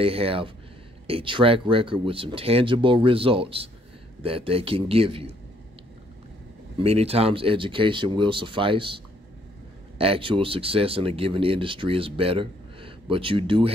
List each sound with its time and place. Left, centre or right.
0.0 s speech: right
6.8 s speech: right